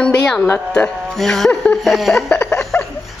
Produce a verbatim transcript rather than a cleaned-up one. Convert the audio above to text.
Bey anlattı. Ya, he.